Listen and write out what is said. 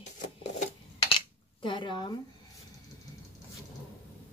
Garam.